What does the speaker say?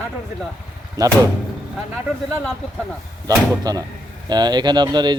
নাটোর জেলা। নাটোর। হ্যাঁ, নাটোর জেলা, লালপুর থানা। লালপুর থানা। এখানে আপনার এই।